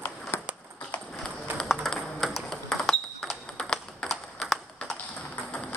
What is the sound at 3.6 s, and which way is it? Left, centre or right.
Typing, centre.